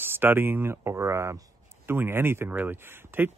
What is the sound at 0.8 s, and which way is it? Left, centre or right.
Speech, right.